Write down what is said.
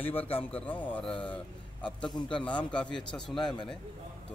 पहली बार काम कर रहा हूँ और अब तक उनका नाम काफ़ी अच्छा सुना है मैंने। तो।